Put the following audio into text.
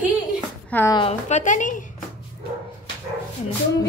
हाँ पता नहीं।